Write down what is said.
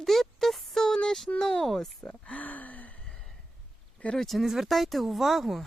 Куди ти сунеш носа? Коротше, не звертайте увагу.